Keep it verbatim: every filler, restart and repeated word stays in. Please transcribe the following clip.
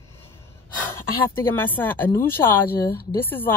I have to get my son a new charger. This is like